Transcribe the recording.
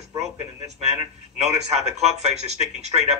Broken in this manner. Notice how the club face is sticking straight up.